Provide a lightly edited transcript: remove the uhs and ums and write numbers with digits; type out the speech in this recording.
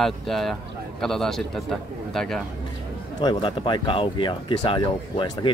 Näyttää ja katsotaan sitten, että mitä käy. Toivotaan, että paikka auki ja kisajoukkueesta.